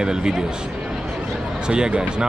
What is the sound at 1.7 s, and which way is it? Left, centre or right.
Speech, right.